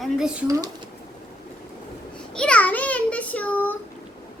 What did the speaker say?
എന്റെ ഷൂ. ഇതാണ് എന്റെ ഷൂ.